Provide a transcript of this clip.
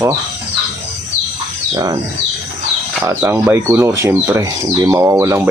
Oh. Yan. At ang Baikonur, siyempre, hindi mawawalang.